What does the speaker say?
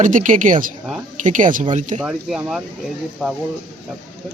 বাড়িতে কে কে আছে? হ্যাঁ? কে কে আছে বাড়িতে? বাড়িতে আমার এই যে পাগল একটা।